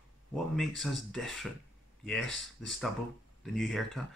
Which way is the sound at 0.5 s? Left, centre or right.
Centre.